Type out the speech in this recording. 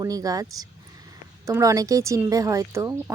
গাছ, তোমরা অনেকেই চিনবে হয়তো।